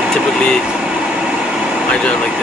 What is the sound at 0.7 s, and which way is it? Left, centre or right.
Air conditioning, centre.